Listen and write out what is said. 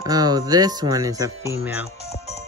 Oh, this one is a female.